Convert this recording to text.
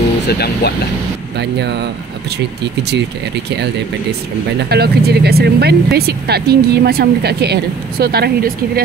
Sedang buat lah. Banyak opportunity kerja dekat area KL daripada Seremban lah. Kalau kerja dekat Seremban, basic tak tinggi macam dekat KL. So taraf hidup kita.